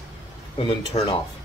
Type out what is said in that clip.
And then turn off.